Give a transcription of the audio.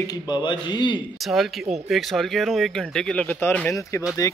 की बाबा जी साल की, ओ एक साल कह रहा हूँ, 1 घंटे की लगातार मेहनत के बाद एक।